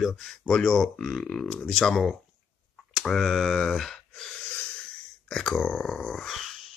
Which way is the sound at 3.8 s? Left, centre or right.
Centre.